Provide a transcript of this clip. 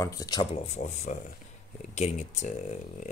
To the trouble of getting it.